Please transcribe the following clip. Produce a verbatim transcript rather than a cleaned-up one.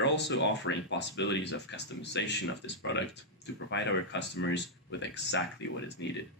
We're also offering possibilities of customization of this product to provide our customers with exactly what is needed.